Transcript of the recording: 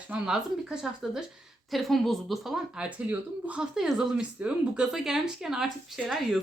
Lazım. Birkaç haftadır telefon bozuldu falan, erteliyordum. Bu hafta yazalım istiyorum. Bu gaza gelmişken artık bir şeyler yazalım.